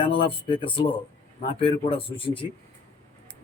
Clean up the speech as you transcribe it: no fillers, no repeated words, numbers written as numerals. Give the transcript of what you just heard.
Panel of స్పీకర్స్లో నా పేరు కూడా సూచించి.